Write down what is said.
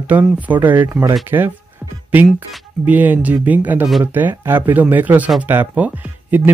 Cartoon photo edit ಮಾಡೋಕ್ಕೆ pink BANG Bing ಅಂತ ಬರುತ್ತೆ ಆ್ಯಪ್. ಇದು ಮೈಕ್ರೋಸಾಫ್ಟ್ ಆ್ಯಪು. ಇದು.